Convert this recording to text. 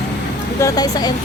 Dito na tayo sa entrance.